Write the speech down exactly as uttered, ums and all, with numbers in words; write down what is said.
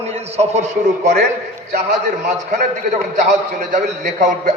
সফর শুরু করেন, জাহাজের মাঝখানের দিকে যখন জাহাজ চলে যাবে, লেখা উঠবে।